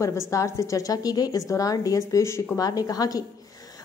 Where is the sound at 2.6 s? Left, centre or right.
Left.